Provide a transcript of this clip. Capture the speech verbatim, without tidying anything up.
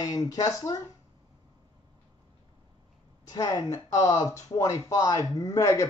Kesler. ten of twenty-five Mega.